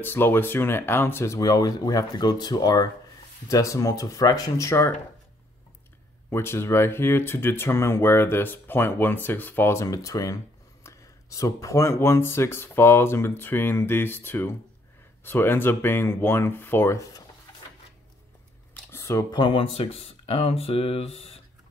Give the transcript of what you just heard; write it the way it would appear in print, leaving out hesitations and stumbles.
Its lowest unit, ounces, we have to go to our decimal to fraction chart, which is right here, to determine where this 0.16 falls in between. So 0.16 falls in between these two. So it ends up being 1/4. So 0.16 ounces.